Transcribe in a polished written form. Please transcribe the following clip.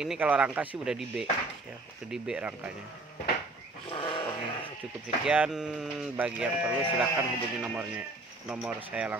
Ini kalau rangka sih udah di B ya, udah di B rangkanya. Oke, cukup sekian. Bagi yang perlu silahkan hubungi nomor saya langsung.